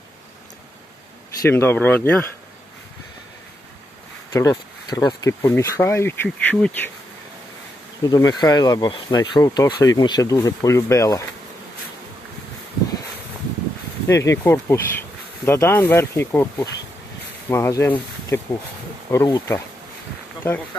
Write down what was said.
Всім доброго дня. Трошки помішаю чуть-чуть. Тут до Михайла, бо знайшов то, що йому це дуже полюбило. Нижній корпус Дадан, верхній корпус магазин типу Рута. Так.